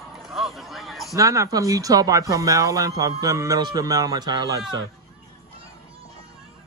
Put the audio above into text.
Oh, they're bringing in. No, I'm not from Utah, but I'm from Maryland. I've been in Middle School, Maryland my entire life, so.